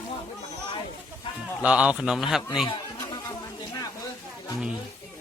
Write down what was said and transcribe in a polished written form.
เราเอาขนมนะครับ นี่ นี่